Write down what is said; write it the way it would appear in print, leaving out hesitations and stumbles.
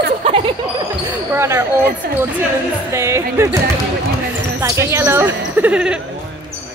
We're on our old school tunes today. I knew exactly what you meant. Black and yellow.